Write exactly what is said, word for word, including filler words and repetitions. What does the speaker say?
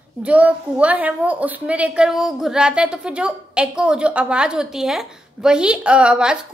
जो कुआं है वो उसमें देखकर वो घुर्राता है, तो फिर जो एको, जो आवाज़ होती है, वही आवाज़।